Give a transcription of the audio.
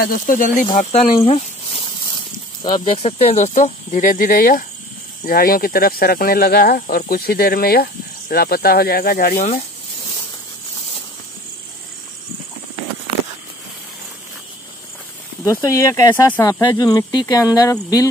दोस्तों जल्दी भागता नहीं है। तो आप देख सकते हैं दोस्तों, धीरे धीरे यह झाड़ियों की तरफ सरकने लगा है और कुछ ही देर में यह लापता हो जाएगा झाड़ियों में। दोस्तों ये एक ऐसा सांप है जो मिट्टी के अंदर बिल